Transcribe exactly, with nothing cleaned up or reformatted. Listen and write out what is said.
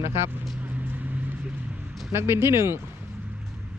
นะครับ นักบินที่หนึ่ง